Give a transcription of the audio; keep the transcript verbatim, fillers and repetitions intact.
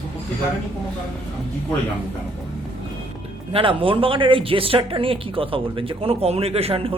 করতে পারেনি কোনো কারণে, আমি কি করে জানবো কেন করেনি? না না, মোহনবাগানের এই জেস্টারটা নিয়ে কি কথা বলবেন যে কোনো কমিউনিকেশন?